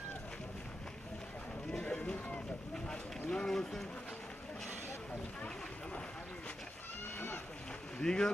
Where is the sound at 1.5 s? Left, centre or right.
Centre.